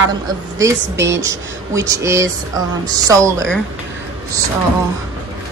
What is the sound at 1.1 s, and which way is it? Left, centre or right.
A woman's voice, centre.